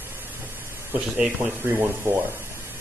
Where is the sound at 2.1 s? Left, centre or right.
Right.